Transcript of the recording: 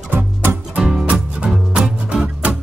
(no speech)